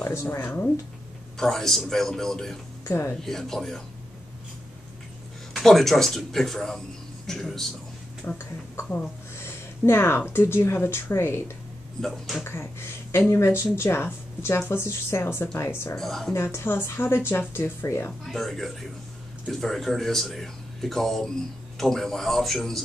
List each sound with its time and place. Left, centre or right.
0.0 s speech: left
0.4 s speech: left
1.4 s speech: centre
2.8 s speech: left
3.2 s speech: centre
5.5 s speech: centre
8.3 s speech: left
12.0 s speech: centre
13.1 s speech: left
16.0 s speech: centre
16.5 s speech: left
18.2 s speech: centre